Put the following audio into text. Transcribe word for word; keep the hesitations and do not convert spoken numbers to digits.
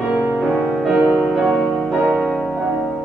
(no speech)